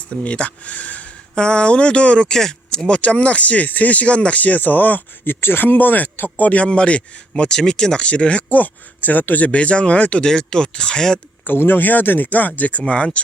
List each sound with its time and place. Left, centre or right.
0.2 s speech: left
1.4 s speech: centre
7.5 s speech: centre
8.4 s speech: left
10.2 s speech: centre
11.4 s speech: left